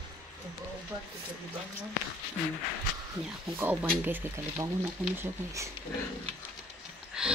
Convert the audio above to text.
Kauban ko sa libangon. Nya akong kauban, guys, kay kalibangon ako na siya, guys.